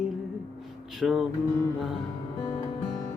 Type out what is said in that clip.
좀 봐.